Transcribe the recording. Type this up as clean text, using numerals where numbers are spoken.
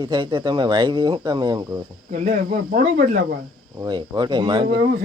થાય તો તમે વાવી શું કામ એમ કહું છું? કે લે પડું બદલાવા. હોય પડે માંડી. હું.